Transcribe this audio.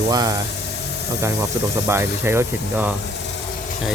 ว่า ต้องการความสะดวกสบายหรือใช้รถเข็นก็ ใช้